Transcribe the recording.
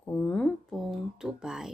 Com um ponto baixo.